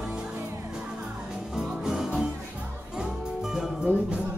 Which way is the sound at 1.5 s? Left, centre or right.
Centre.